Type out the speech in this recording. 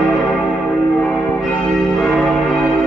(no speech)